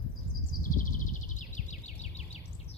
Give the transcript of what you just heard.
(no speech)